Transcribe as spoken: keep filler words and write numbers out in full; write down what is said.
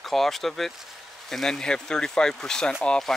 Cost of it, and then have thirty-five percent off on.